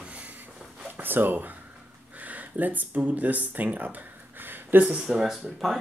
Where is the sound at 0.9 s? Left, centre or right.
Right.